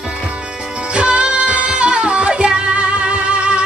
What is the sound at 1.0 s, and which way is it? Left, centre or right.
Music, right.